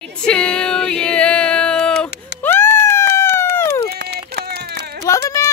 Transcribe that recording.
To you. Woo! Blow them